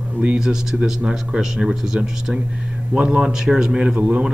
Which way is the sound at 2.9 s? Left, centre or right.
Right.